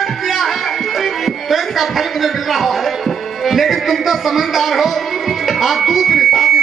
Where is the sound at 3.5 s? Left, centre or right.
Centre.